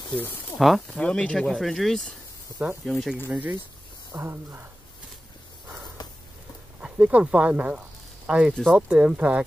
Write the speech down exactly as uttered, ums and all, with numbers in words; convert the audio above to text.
Huh? Do you want me to check you for injuries? What's that? Do you want me to check you for injuries? Um, I think I'm fine, man. I Just felt the impact.